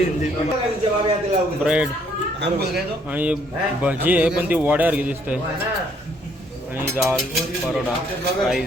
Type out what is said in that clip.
Bread आणि भजी आहे, पण ती वड्यासारखी दिसते. आणि दाल, परोठा, राईस.